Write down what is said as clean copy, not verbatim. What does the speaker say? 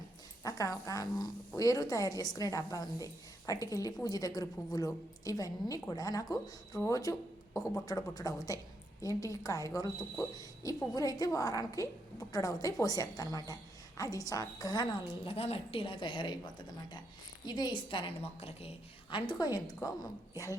నాకు ఎరువు తయారు చేసుకునే డబ్బా ఉంది, పట్టుకెళ్ళి పూజ దగ్గర పువ్వులు ఇవన్నీ కూడా నాకు రోజు ఒక బుట్టడు బుట్టడు అవుతాయి. ఏంటి కాయగూరలు తుక్కు, ఈ పువ్వులు అయితే వారానికి బుట్టడు అవుతాయి, పోసేస్తాను అనమాట. అది చక్కగా నల్లగా మట్టి ఇలా తయారైపోతుంది అన్నమాట. ఇదే ఇస్తానండి మొక్కలకి. అందుకో ఎందుకో.